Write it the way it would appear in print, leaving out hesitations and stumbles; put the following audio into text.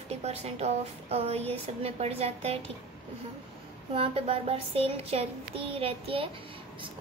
50% of ये सब में पड़ जाता है, ठीक। हाँ, वहाँ पे बार बार सेल चलती रहती है।